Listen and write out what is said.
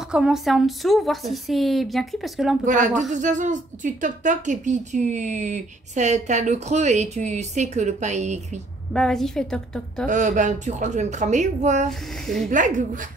Commencer en dessous, voir si c'est bien cuit, parce que là on peut pas voir. De toute façon, tu toc toc et puis tu as le creux et tu sais que le pain il est cuit. Bah vas-y, fais toc toc toc. Ben tu crois que je vais me cramer ou quoi? C'est une blague ou quoi?